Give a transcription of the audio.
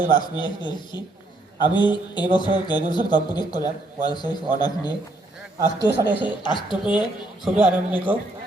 বাস নিয়ে এসেছি। আমি এই বছর গ্র্যাজুয়েশন কমপ্লিট করলাম পল সায়েন্স অনার্স নিয়ে। আজকে এখানে এসে আসতে পেরে খুবই আনন্দিত।